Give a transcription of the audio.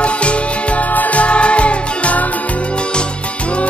Tierra.